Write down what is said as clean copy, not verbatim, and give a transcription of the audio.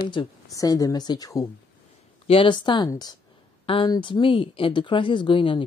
To send the message home. You understand? And me, at the crisis going on.